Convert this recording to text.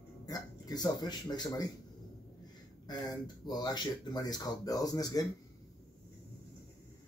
Yeah, you can sell fish, make some money. And, well, actually, the money is called bells in this game.